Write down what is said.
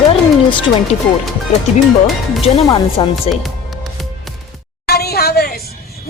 News 24, प्रतिबिंब जनमानसांचे. आणि ह्यावेळेस.